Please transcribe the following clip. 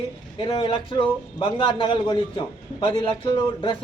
20 లక్షలు బంగారు నగలు కొనిచ్చాం, 10 లక్షలు డ్రెస్.